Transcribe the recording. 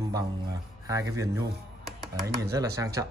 Bằng hai cái viền nhôm. Đấy, nhìn rất là sang trọng.